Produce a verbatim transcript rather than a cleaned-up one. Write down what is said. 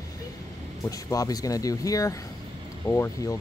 which Bobby's gonna do here, or he'll